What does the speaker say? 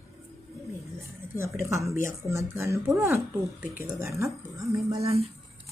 මේ දාන්න. ඉතින් අපිට කම්බියක් වුණත් ගන්න පුළුවන්, ටූත්පික් එක ගන්නත් පුළුවන්. මේ බලන්න.